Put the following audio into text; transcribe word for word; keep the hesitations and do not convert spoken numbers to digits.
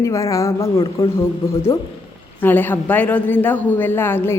ನೀವು ಆರಾಮಾಗಿ ನೋಡ್ಕೊಂಡು ಹೋಗಬಹುದು. ನಾಳೆ ಹಬ್ಬ ಇರೋದ್ರಿಂದ ಹೂವೆಲ್ಲ ಆಗಲೇ.